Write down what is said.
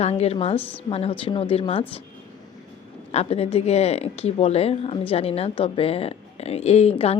গাঙ্গের মাছ, মানে হচ্ছে নদীর মাছ। আপনাদের দিকে কি বলে আমি জানি না, তবে এই গাং।